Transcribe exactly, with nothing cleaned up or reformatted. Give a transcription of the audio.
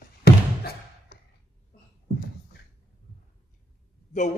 The